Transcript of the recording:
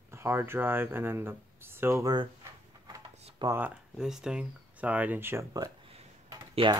Hard drive, and then the silver spot, this thing. Sorry I didn't show, but yeah.